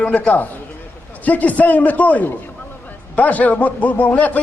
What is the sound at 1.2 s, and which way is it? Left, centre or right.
A man's voice, left.